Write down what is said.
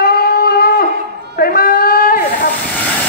ใส่ไม้นะครับ